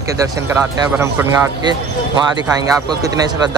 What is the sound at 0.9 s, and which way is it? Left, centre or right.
Speech, centre.